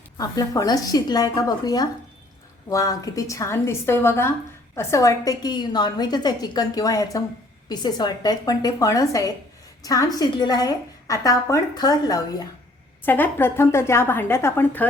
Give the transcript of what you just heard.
आपला फणस शिजला आहे का बघूया. वा, किती छान दिसतोय बघा. असं वाटतं की नॉनव्हेजच आहे, चिकन किंवा ह्याचं पीसेस वाटत आहेत, पण ते फणस आहेत. छान शिजलेलं आहे. आता आपण थर लावूया. सगळ्यात प्रथम तर ज्या भांड्यात आपण थर